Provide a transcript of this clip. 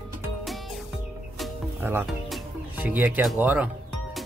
Olha lá. Cheguei aqui agora, ó.